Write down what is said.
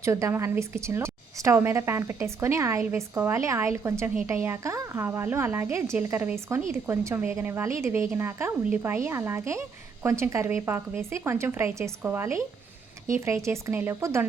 చూద్దాము హన్వీస్ కిచెన్లో. స్టవ్ మీద ప్యాన్ పెట్టేసుకొని ఆయిల్ వేసుకోవాలి. ఆయిల్ కొంచెం హీట్ అయ్యాక ఆవాలు అలాగే జీలకర్ర వేసుకొని ఇది కొంచెం వేగనివ్వాలి. ఇది వేగినాక ఉల్లిపాయ అలాగే కొంచెం కరివేపాకు వేసి కొంచెం ఫ్రై చేసుకోవాలి. ఈ ఫ్రై చేసుకునేలోపు దొండ